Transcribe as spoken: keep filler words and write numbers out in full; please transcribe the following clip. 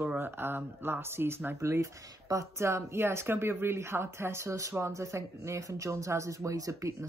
Um, last season, I believe. But um, yeah, it's going to be a really hard test for the Swans. I think Nathan Jones has his ways of beating the